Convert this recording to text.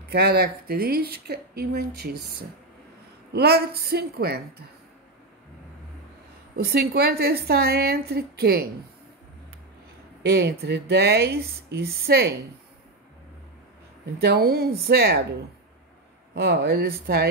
Característica e mantissa. Log de 50. O 50 está entre quem? Entre 10 e 100. Então, 1, 0. Ó, ele está